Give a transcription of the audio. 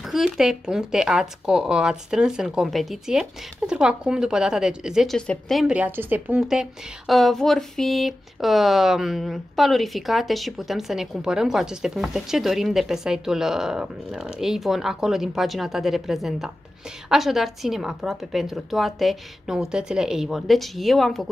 Câte puncte ați strâns în competiție, pentru că acum, după data de 10 septembrie, aceste puncte vor fi valorificate și putem să ne cumpărăm cu aceste puncte ce dorim de pe site-ul Avon, acolo din pagina ta de reprezentant. Așadar, ținem aproape pentru toate noutățile Avon. Deci eu am făcut